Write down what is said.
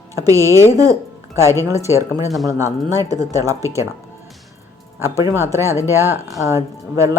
അപ്പോൾ ഏത് കാര്യങ്ങൾ ചേർക്കുമ്പോഴും നമ്മൾ നന്നായിട്ടിത് തിളപ്പിക്കണം. അപ്പോഴും മാത്രമേ അതിന്റെ ആ വെള്ളം.